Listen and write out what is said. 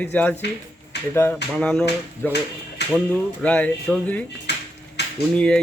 আছি, এটা বানানো বন্ধু রায় চৌধুরী, উনি এই।